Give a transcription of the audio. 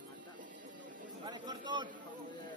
Vale, corto.